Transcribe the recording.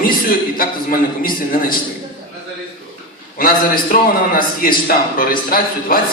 Комісію і так до земельної комісії не знайшли. Вона зареєстрована, у нас є штамп про реєстрацію.